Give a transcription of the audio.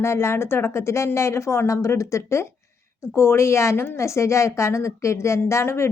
അല്ലാണ്ട് തുടക്കത്തിൽ തന്നെ അതിൽ ഫോൺ നമ്പർ എടുത്തിട്ട് കോൾ ചെയ്യാനും മെസ്സേജ് അയക്കാനും നിൽക്കരുത്. എന്താണ്.